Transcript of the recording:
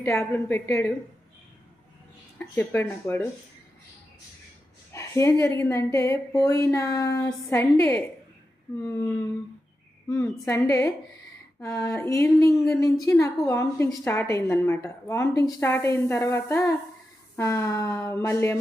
ట్యాబ్లను పెట్టాడు, చెప్పాడు నాకు వాడు. ఏం జరిగిందంటే పోయిన సండే ఈవినింగ్ నుంచి నాకు వామిటింగ్ స్టార్ట్ అయిందనమాట. వామిటింగ్ స్టార్ట్ అయిన తర్వాత మళ్ళీ.